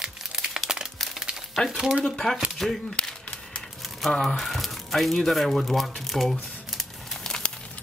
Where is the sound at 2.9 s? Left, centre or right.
Left.